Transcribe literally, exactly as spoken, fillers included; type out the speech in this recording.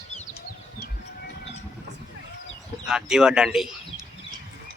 આ દીવાદાંડી.